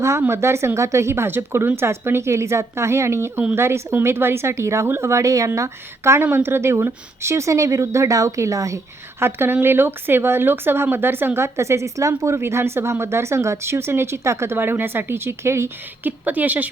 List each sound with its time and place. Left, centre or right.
0.3 s a woman's voice: right
9.2 s speech: right
16.0 s a woman's voice: right